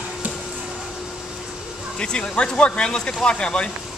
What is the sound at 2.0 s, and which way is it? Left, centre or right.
Speech, centre.